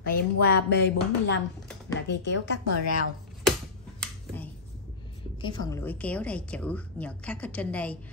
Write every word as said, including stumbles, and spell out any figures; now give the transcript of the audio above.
Và em qua B bốn mươi lăm là cây kéo cắt bờ rào. Đây, cái phần lưỡi kéo đây chữ Nhật khắc ở trên đây.